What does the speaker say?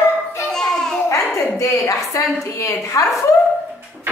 أنت الدال. أحسنت إياد. حرفه؟